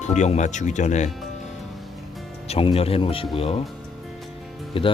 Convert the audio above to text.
부력 맞추기 전에 정렬해 놓으시고요. 그